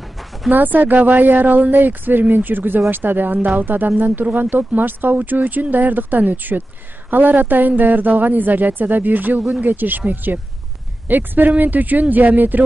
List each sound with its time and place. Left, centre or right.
0.5 s speech: right